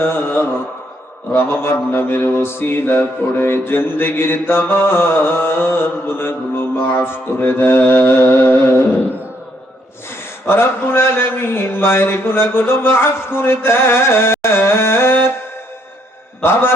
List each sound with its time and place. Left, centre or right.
0.0 s mantra: left
10.4 s speech: left
16.4 s mantra: left